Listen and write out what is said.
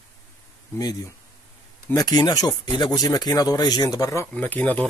Medium. ماكينة، شوف الا قلتي ماكينة d'origine برا، ماكينة.